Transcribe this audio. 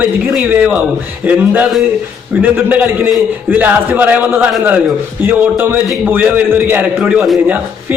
Automatic revive ആവും. എന്താ അത്? പിന്നെ എന്തുണ്ടാ കളിക്കണേ? ഇത് ലാസ്റ്റ് പറയാൻ വന്ന സാധനം എന്താ അറിയോ? ഈ ഓട്ടോമാറ്റിക് ബൂയ വരുന്ന ഒരു ക്യാരക്ടർ കൂടി വന്നു കഴിഞ്ഞാൽ.